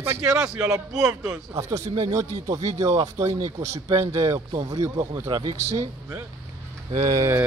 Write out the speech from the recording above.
Θα κεράσει, αλλά πού αυτός; Αυτό σημαίνει ότι το βίντεο αυτό είναι 25 Οκτωβρίου που έχουμε τραβήξει. Ναι.